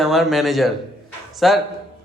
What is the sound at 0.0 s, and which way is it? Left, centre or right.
Speech, centre.